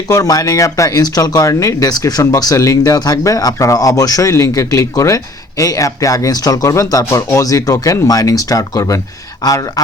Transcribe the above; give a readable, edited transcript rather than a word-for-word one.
Core mining অ্যাপটা install করেননি, description বক্সে লিঙ্ক দেওয়া থাকবে, আপনারা অবশ্যই লিঙ্কে ক্লিক করে এই অ্যাপটি আগে ইনস্টল করবেন, তারপর OG token mining start করবেন। আর